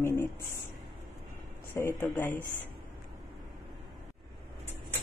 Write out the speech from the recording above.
Minutes. So, ito guys.